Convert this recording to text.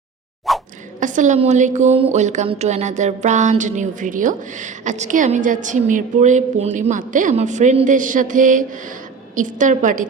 আসসালামু আলাইকুম, welcome to another brand new video. আজকে আমি যাচ্ছি মিরপুরে পূর্ণিমাতে আমার ফ্রেন্ডদের সাথে ইফতার পার্টি।